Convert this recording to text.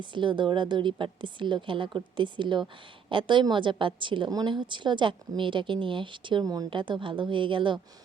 দৌড়াদৌড়ি পারতেছিল, খেলা করতেছিল, এতই মজা পাচ্ছিল, মনে হচ্ছিল যাক মেয়েটাকে নিয়ে আসছি, ওর মনটা তো ভালো হয়ে গেল।